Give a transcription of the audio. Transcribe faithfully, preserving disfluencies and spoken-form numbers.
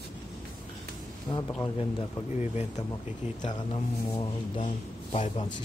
Napakaganda. Pag ibibenta mo, kikita ka ng more than five hundred.